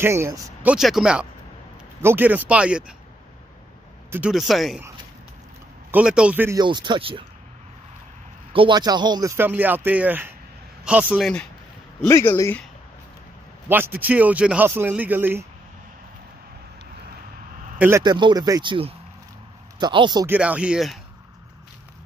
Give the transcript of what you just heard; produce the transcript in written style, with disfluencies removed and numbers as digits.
Cans. Go check them out. Go get inspired to do the same. Go let those videos touch you. Go watch our homeless family out there hustling legally. Watch the children hustling legally. And let that motivate you to also get out here.